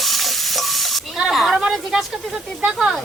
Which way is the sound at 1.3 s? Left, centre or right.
Centre.